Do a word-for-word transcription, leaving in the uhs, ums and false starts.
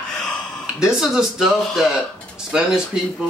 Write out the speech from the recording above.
This is the stuff that Spanish people.